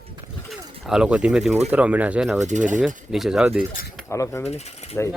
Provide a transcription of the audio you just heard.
આ લોકો ધીમે ધીમે ઉતરવા માંડ્યા છે ને હવે ધીમે ધીમે નીચે જવા દઈએ. હાલો ફેમિલી, જઈએ.